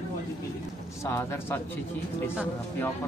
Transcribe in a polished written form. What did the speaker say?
6700ची आपली ऑफर.